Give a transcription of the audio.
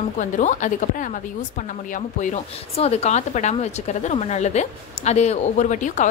வந்துடும். அதுக்கப்புறம் நம்ம அதை யூஸ் பண்ண முடியாமல் போயிடும். ஸோ அது காற்று படாமல் வச்சுக்கிறது ரொம்ப நல்லது. அது ஒவ்வொரு வாட்டியும் கவர்.